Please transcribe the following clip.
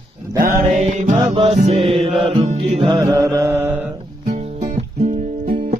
डाँडैमा बसेर रुम्की धरर।